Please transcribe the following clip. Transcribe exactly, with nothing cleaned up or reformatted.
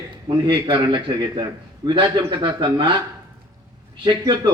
म्हणून हे कारण लक्षात घ्यायचं. विजा चमकत असताना शक्यतो.